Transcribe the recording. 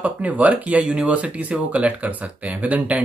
अपने वर्क या यूनिवर्सिटी से वो कलेक्ट कर सकते हैं विद इन 10।